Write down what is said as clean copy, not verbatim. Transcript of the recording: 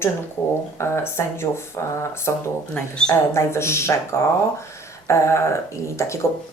Czynku sędziów Sądu Najwyższego i takiego.